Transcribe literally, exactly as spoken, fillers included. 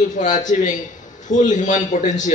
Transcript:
For achieving full human potential.